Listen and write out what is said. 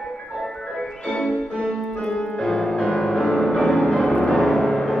(no speech)